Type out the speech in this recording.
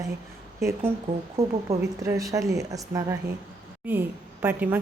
आहे. हे कुंकू खूप पवित्रशाली असणार आहे. मी पाठीमाग.